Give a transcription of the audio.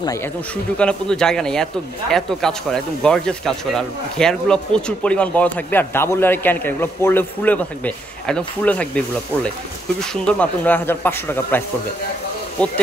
নাই, একদম সুই দোকানে পর্যন্ত জায়গা নেই, এত এত কাজ করা, একদম গর্জিয়াস কাজ করা। আর ঘেরগুলো প্রচুর পরিমাণ বড় থাকবে, আর ডাবল লেয়ারের can can, এগুলো পরলে ফুলে থাকবে, একদম ফুলে থাকবে এগুলো পরলে, খুবই সুন্দর। মাত্র 9500 টাকা প্রাইস পড়বে। প্রত্যেক।